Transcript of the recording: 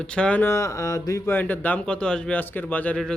6 আনা 2 পয়েন্টের দাম কত আসবে আজকের বাজারের?